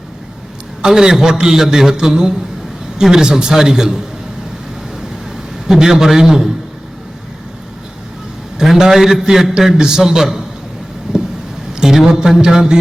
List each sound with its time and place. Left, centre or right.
0.8 s a man's voice: centre
5.6 s a man's voice: centre
8.6 s a man's voice: centre
11.1 s vehicle: centre
11.8 s a sound: centre
12.4 s a man's voice: centre